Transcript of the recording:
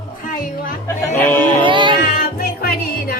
ใครวะ โอ้ ตาไม่ค่อยดีนะ